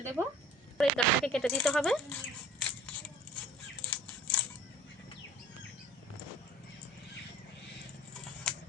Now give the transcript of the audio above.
দেবো। এই গাটাকে কেটে দিতে হবে।